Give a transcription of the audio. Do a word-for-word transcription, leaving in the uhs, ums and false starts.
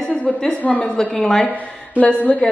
This is what this room is looking like. Let's look at